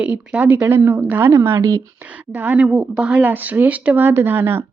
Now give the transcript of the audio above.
ಇತ್ಯಾದಿಗಳನ್ನು ದಾನ ಮಾಡಿ. ದಾನವು ಬಹಳ ಶ್ರೇಷ್ಠವಾದ ದಾನ.